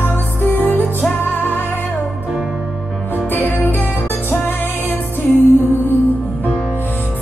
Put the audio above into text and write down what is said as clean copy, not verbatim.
I was still a child, didn't get the chance to.